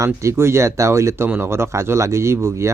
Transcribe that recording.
ঠিক অই যায়, তা অইলে তো মনো করো কাজো লাগি যাইবো গিয়া।